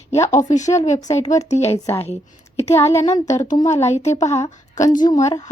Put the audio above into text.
या ऑफिशियल वेबसाईटवरती यायचं आहे. इथे आल्यानंतर तुम्हाला इथे पहा, कन्झ्युमर.